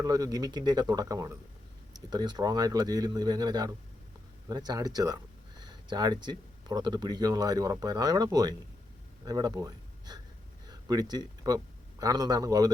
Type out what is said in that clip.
ഒരു ഗിമിക്കിന്റെയൊക്കെ തുടക്കമാണിത്. ഇത്രയും സ്ട്രോങ് ആയിട്ടുള്ള ജയിലിൽ നിന്ന് ഇവ എങ്ങനെ ചാടും? ഇവനെ ചാടിച്ചതാണ്. ചാടിച്ച് പുറത്തിട്ട് പിടിക്കുമെന്നുള്ള കാര്യം ഉറപ്പായിരുന്നു. അവൻ എവിടെ പോയി? എവിടെ പോയി? പിടിച്ച് ഇപ്പം കാണുന്നതാണ് ഗോവിന്ദ.